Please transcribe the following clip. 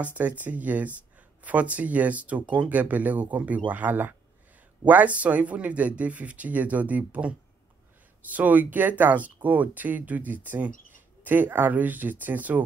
30 years, 40 years to come get belle go come be wahala. Why some, even if they dey 50 years or they born. So e get as God take do the thing, take arrange the thing. So.